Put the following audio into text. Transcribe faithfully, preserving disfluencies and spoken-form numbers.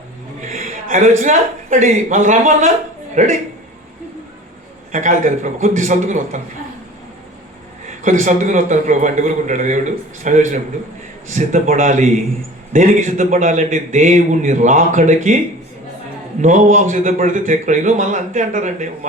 ఆయన వచ్చినా రెడీ, మళ్ళీ రమ్మన్నా రెడీ. కాదు కాదు ప్రభు, కొద్ది సర్దుకుని వస్తాను, కొద్ది సర్దుకుని వస్తాను ప్రభు అంటే ఊరుకుంటాడు దేవుడు? సమయం వచ్చినప్పుడు సిద్ధపడాలి. దేనికి సిద్ధపడాలి అంటే దేవుణ్ణి రాకడకి. నోవాకు సిద్ధపడితే తెక్కడ ఈరోజు మళ్ళీ అంతే అంటారండి.